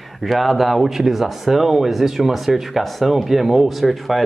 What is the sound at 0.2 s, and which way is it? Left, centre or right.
Speech, centre.